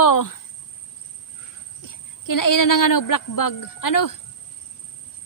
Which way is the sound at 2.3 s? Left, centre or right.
Left.